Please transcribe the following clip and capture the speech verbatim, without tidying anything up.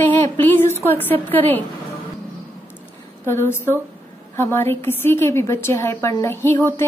हैं, प्लीज उसको एक्सेप्ट करें। तो दोस्तों, हमारे किसी के भी बच्चे हाइपर नहीं होते।